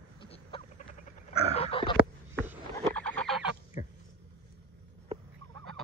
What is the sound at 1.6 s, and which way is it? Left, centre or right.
Dog, centre.